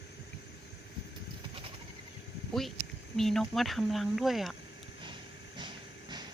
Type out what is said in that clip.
อุ๊ย มีนกมาทำรังด้วยอ่ะ